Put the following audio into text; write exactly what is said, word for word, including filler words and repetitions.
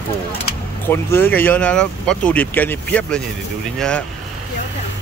โอ้โหคนซื้อแกเยอะนะแล้ววัตถุดิบแกนี่เพียบเลยนี่ดูดิเนี่ย